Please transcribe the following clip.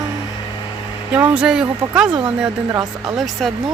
Я вам вже його показувала не один раз, але все одно.